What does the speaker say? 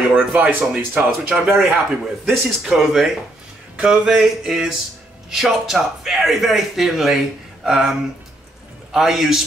Your advice on these tiles, which I'm very happy with. This is Couve. Couve is chopped up very, very thinly. I use